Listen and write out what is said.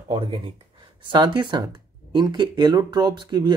Organic. साथ ही साथ इनके एलोट्रॉप्स की भी